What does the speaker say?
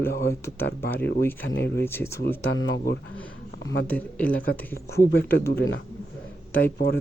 হয়তো তার বাড়ির ওইখানে রয়েছে সুলতাননগর, আমাদের এলাকা থেকে খুব একটা দূরে না। তাই পরের।